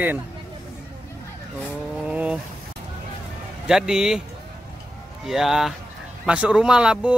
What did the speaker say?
Oh. Jadi ya masuk rumah lah, Bu.